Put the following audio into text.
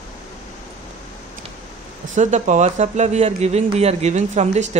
So the power supply we are giving from the